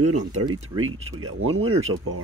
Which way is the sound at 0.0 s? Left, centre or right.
Right.